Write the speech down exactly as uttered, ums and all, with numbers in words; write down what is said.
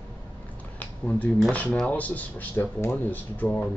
We're going to do mesh analysis. Our step one is to draw our